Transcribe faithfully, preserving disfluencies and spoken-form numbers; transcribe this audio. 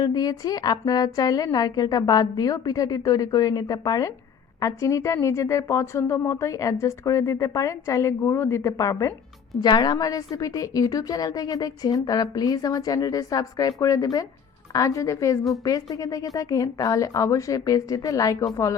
দিয়েছি, আপনারা চাইলে নারকেলটা বাদ দিয়েও পিঠাটি তৈরি করে নিতে পারেন। আর চিনিটা নিজেদের পছন্দ মতোই অ্যাডজাস্ট করে দিতে পারেন, চাইলে গুঁড়ো দিতে পারবেন। যারা আমার রেসিপিটি ইউটিউব চ্যানেল থেকে দেখছেন তারা প্লিজ আমার চ্যানেলটি সাবস্ক্রাইব করে দেবেন। আর যদি ফেসবুক পেজ থেকে দেখে থাকেন তাহলে অবশ্যই পেজটিতে লাইক ও ফলো।